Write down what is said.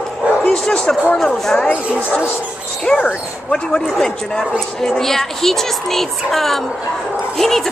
He's just a poor little guy. He's just scared. What do you think, Jeanette? Is anything Yeah, he just needs, he needs a